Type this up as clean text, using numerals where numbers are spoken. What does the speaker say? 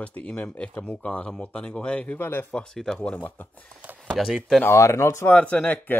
Ime ehkä mukaansa, mutta niinku hei, hyvä leffa siitä huolimatta. Ja sitten Arnold Schwarzenegger.